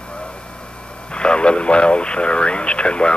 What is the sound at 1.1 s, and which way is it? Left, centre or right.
Radio, left.